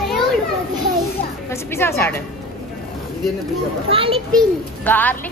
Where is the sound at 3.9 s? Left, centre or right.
Centre.